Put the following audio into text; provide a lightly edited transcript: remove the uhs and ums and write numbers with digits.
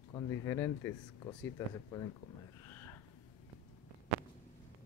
Con diferentes cositas se pueden comer.